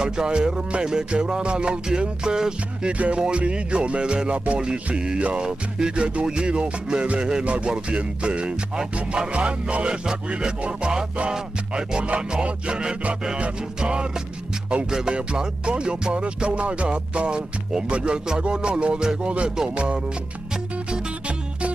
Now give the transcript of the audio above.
Al caerme me quebrará los dientes y que bolillo me dé la policía y que tullido me deje el aguardiente. Aunque un marrano de saco y de corbata, ay, por la noche me trate de asustar. Aunque de flaco yo parezca una gata, hombre, yo el trago no lo dejo de tomar.